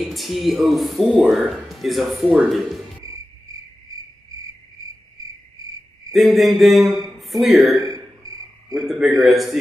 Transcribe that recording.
AT04 is a 4 gig. Ding, ding, ding, FLIR with the bigger SD.